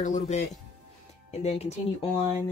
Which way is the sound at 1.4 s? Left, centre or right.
Left.